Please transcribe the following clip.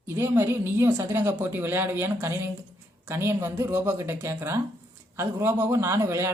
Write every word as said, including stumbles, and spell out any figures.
இதே மாதிரி நீயும் சதுரங்க போட்டி விளையாடுவியான்னு கணியன் கணியன் வந்து ரோபோ கிட்ட கேட்குறான். அதுக்கு ரோபோவும் நானும் விளையாட.